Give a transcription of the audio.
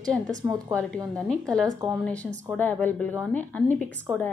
ఎంత smooth quality ఉందని. Colours combinations కూడా అవైలబుల్గా ఉన్నాయి. అన్ని పిక్స్ కూడా.